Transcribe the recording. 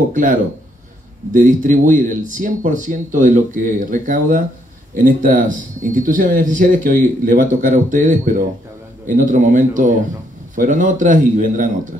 Claro de distribuir el 100% de lo que recauda en estas instituciones beneficiarias que hoy le va a tocar a ustedes, pero en otro momento fueron otras y vendrán otras.